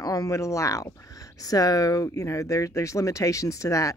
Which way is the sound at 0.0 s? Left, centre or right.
Left.